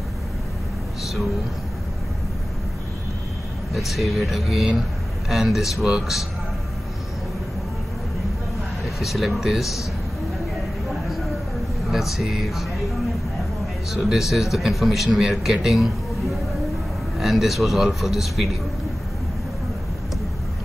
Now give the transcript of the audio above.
So let's save it again, and this works. If we select this, let's save. So this is the confirmation we are getting, and this was all for this video.